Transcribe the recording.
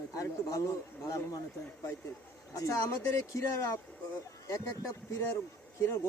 আর একটু ভালো লাভবান হতেন। পাইতেন। আচ্ছা, আমাদের এই ক্ষীরার এক একটা ক্ষীরার।